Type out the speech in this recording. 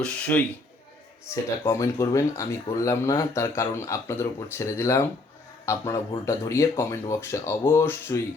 অবশ্যই সেটা কমেন্ট করবেন। আমি করলাম না, তার কারণ আপনাদের ওপর ছেড়ে দিলাম। আপনারা ভুলটা ধরিয়ে কমেন্ট বক্সে অবশ্যই।